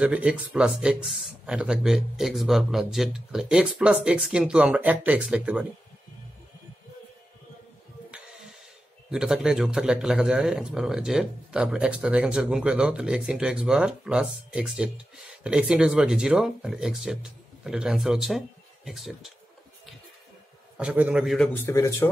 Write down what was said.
যাবে x plus x, এটা থাকবে x bar plus Z. তাহলে x plus x কিন্তু আমরা একটা এক্স লিখতে পারি, দুইটা থাকলে যোগ থাকলে একটা লেখা যায় x bar Y Z, তারপর এক্সটা এখানে গুণ করে দাও, তাহলে x into x bar plus x z, তাহলে x into x bar কি জিরো, তাহলে এক্স জেড, তাহলে এটার অ্যান্সার হচ্ছে এক্স জেড। আশা করি তোমরা ভিডিওটা বুঝতে পেরেছো।